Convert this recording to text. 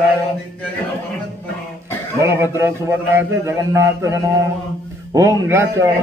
Balabhadra Subhadra Jagannath ନମଃ। ଓಂ ନୀଳାଚଳ।